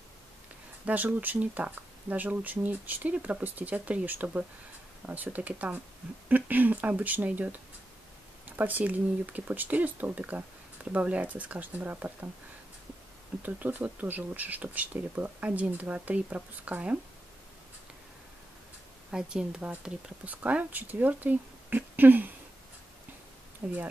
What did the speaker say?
Даже лучше не так. Даже лучше не 4 пропустить, а 3, чтобы все-таки там обычно идет по всей длине юбки по 4 столбика, прибавляется с каждым раппортом. То тут вот тоже лучше, чтобы 4 было. 1, 2, 3 пропускаем. 1, 2, 3 пропускаем. Четвертый вяжем.